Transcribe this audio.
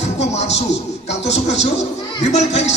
ફૂકો મારશું, કાં તો શું કરશું? વિમલ ખાઈશું.